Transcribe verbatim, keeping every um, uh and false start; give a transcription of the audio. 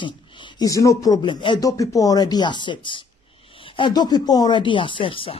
It's no problem. Edo people already accept. Edo people already accept, sir.